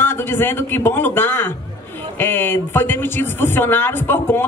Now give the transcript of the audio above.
Dizendo que Bom Lugar foi demitido os funcionários por conta.